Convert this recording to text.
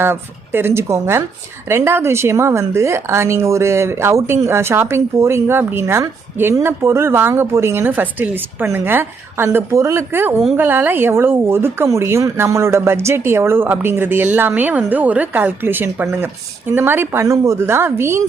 தெரிஞ்சுக்கோங்க. ரெண்டாவது விஷயமா வந்து நீங்கள் ஒரு அவுட்டிங் ஷாப்பிங் போகிறீங்க அப்படின்னா என்ன பொருள் வாங்க போகிறீங்கன்னு ஃபஸ்ட்டு லிஸ்ட் பண்ணுங்கள். அந்த பொருளுக்கு உங்களால் எவ்வளோ ஒதுக்க முடியும், நம்மளோட பட்ஜெட் எவ்வளோ அப்படிங்கிறது எல்லாமே வந்து ஒரு கால்குலேஷன் பண்ணுங்கள். இந்த மாதிரி பண்ணும்போது தான் வீண்